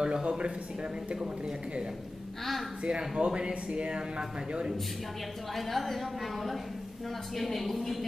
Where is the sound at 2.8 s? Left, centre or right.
Right.